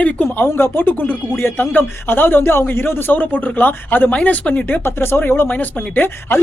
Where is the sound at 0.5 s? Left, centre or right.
Left.